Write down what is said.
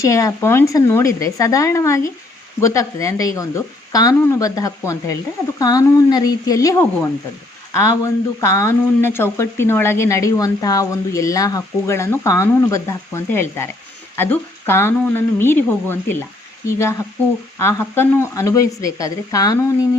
ಪಾಯಿಂಟ್ಸನ್ನು ನೋಡಿದರೆ ಸಾಧಾರಣವಾಗಿ ಗೊತ್ತಾಗ್ತದೆ. ಅಂದರೆ ಈಗ ಒಂದು ಕಾನೂನುಬದ್ಧ ಹಕ್ಕು ಅಂತ ಹೇಳಿದರೆ ಅದು ಕಾನೂನಿನ ರೀತಿಯಲ್ಲಿ ಹೋಗುವಂಥದ್ದು. ಆ ಒಂದು ಕಾನೂನಿನ ಚೌಕಟ್ಟಿನೊಳಗೆ ನಡೆಯುವಂತಹ ಒಂದು ಎಲ್ಲ ಹಕ್ಕುಗಳನ್ನು ಕಾನೂನುಬದ್ಧ ಹಕ್ಕು ಅಂತ ಹೇಳ್ತಾರೆ. ಅದು ಕಾನೂನನ್ನು ಮೀರಿ ಹೋಗುವಂತಿಲ್ಲ. ಈಗ ಹಕ್ಕು, ಆ ಹಕ್ಕನ್ನು ಅನುಭವಿಸಬೇಕಾದ್ರೆ ಕಾನೂನಿನ.